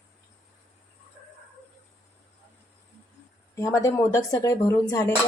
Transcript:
ह्यामध्ये मोदक सगळे भरून झालेले.